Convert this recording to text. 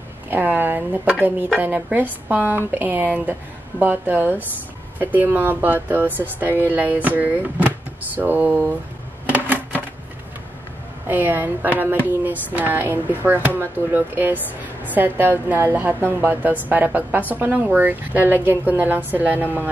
Napaggamitan na breast pump and bottles. Ito yung mga bottles sa sterilizer. So, ayan, para malinis na. And before ako matulog is settled na lahat ng bottles para pagpasok ko ng work, lalagyan ko na lang sila ng mga